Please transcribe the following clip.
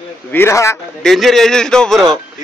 Veera danger చేసేసినావు bro.